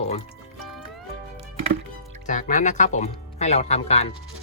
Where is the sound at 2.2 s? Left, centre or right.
Centre.